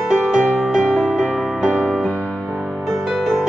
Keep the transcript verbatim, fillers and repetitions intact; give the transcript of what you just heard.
(no speech)